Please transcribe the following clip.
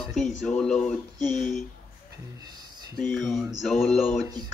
Physiology.